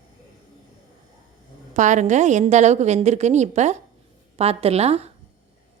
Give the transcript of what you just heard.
பாருங்கள் எந்த அளவுக்கு வெந்திருக்குன்னு இப்போ பார்த்துடலாம்.